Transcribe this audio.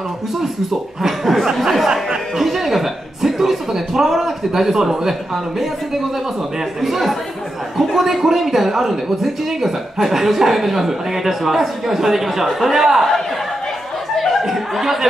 嘘です、嘘。はい、嘘です。気にしないでください。セットリストとかにとらわらなくて大丈夫です。もうね、目安でございますので。嘘です。ここでこれみたいなのあるんで、もう全然気にしないでください。はい、よろしくお願いいたします。お願いいたします。それでいきましょう。それでは、いきますよ。